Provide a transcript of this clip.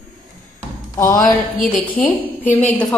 और ये देखें, फिर मैं एक दफ़ा।